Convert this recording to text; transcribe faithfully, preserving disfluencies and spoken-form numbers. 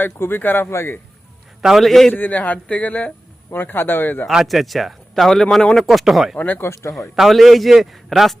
খুবই খারাপ লাগে। তাহলে এই দিনে হাঁটতে গেলে মানে খাদা হয়ে যায়। আচ্ছা আচ্ছা, তাহলে মানে অনেক কষ্ট হয়। অনেক কষ্ট হয়। তাহলে এই যে রাস্তা।